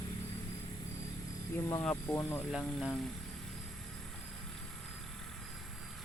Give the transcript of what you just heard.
Yung mga puno lang ng.